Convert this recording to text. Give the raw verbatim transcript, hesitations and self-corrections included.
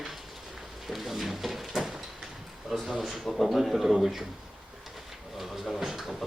Розглянувши Павлу клопотання Петровичу. Розглянувши клопотання.